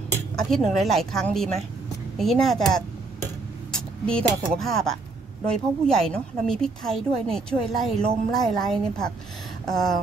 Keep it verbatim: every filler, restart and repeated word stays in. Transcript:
อาทิตย์หนึ่งหลายๆครั้งดีไหมอย่างนี้น่าจะ ดีต่อสุขภาพอะ่ะ โดยเฉพาะผู้ใหญ่เนาะเรามีพริกไทยด้วยเนี่ยช่วยไล่ลมไล่ไรเนี่ยผักเอ่อ